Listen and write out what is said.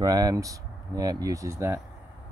Grams, yeah, uses that.